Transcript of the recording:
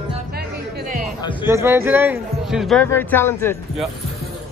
Just met her today? She's very, very talented. Yeah.